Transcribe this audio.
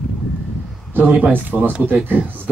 Szanowni Państwo, na skutek